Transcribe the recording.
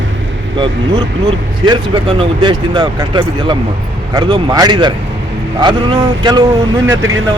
100ಕ್ಕೆ 100 ಸೇರಿಸ್ಬೇಕನ್ನೋ ಉದ್ದೇಶದಿಂದ ಕಷ್ಟ ಬಿದ್ದು ಎಲ್ಲ ಕರೆದು ಮಾಡಿದ್ದಾರೆ. ಆದ್ರೂ ಕೆಲವು ನ್ಯೂನ್ಯತೆಗಳಿಂದ.